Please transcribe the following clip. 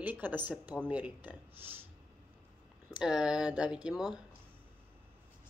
Prilika da se pomirite. Da vidimo.